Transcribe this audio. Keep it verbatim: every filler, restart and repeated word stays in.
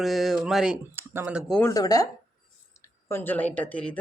ஒரு மாதிரி நம்ம இந்த கோல்டை விட கொஞ்சம் லைட்டாக தெரியுது.